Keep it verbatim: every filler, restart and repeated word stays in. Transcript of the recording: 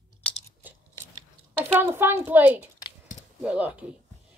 I found the Fang Blade. You're lucky.